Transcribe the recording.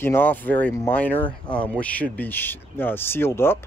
Off, very minor, which should be sealed up.